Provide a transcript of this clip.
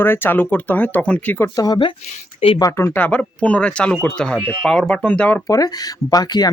পুনরায় চালু করতে হয় তখন কি করতে হবে, এই বাটনটা আবার পুনরায় চালু করতে হবে। পাওয়ার বাটন দেওয়ার পরে বাকি।